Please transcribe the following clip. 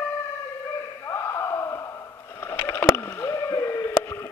Good girl.